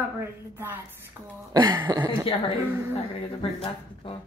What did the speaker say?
Bring that to school. Yeah, right. He's not gonna get to bring that to school.